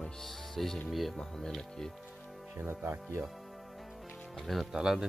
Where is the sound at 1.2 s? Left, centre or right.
Centre.